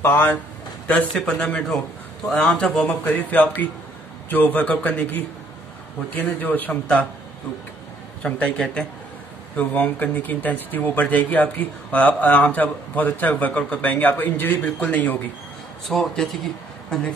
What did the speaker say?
5, 10 से 15 मिनट हो तो आराम से वार्म अप करिए, फिर आपकी जो वर्कआउट करने की होती है ना जो क्षमता, तो क्षमता ही कहते हैं, जो वार्म करने की इंटेंसिटी वो बढ़ जाएगी आपकी और आप आराम से बहुत अच्छा वर्कआउट कर पाएंगे, आपको इंजरी बिल्कुल नहीं होगी। सो जैसे कि।